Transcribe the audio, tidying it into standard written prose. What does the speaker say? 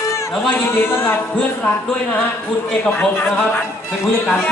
แล้วก็ยินดีต้อนรับเพื่อนรักด้วยนะฮะคุณเอกภพนะครับเป็นผู้จัดการ